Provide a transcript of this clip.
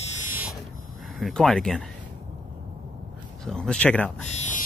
And quiet again. So let's check it out.